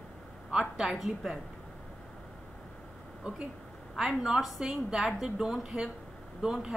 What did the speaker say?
are tightly packed. Okay, I am not saying that they don't have